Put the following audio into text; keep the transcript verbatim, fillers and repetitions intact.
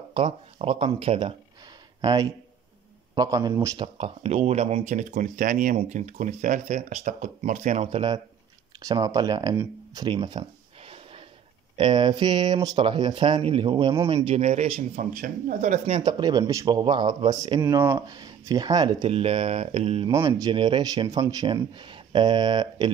رقم كذا، هاي رقم المشتقة الأولى، ممكن تكون الثانية، ممكن تكون الثالثة، أشتق مرتين أو ثلاث عشان أطلع إم ثلاثة مثلا. آه، في مصطلح ثاني اللي هو moment generation function. هذول الاثنين تقريبا بيشبهوا بعض، بس انه في حالة ال moment generation function.